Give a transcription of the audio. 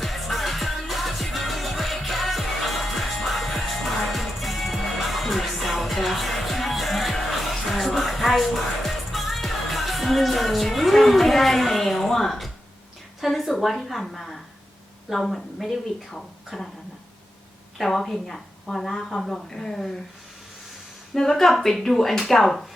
เราใช่ไหม ใช่ จำไม่ได้แล้วอ่ะ ฉันรู้สึกว่าที่ผ่านมา เราเหมือนไม่ได้หวีดเขาขนาดนั้นอะแต่ว่าเพลงอะออร่าความหล่อ เออแล้วก็กลับไปดูอันเก่า